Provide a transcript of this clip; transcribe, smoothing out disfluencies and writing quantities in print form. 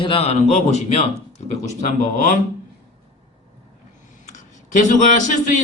해당하는 거 보시면 693번 계수가 실수인.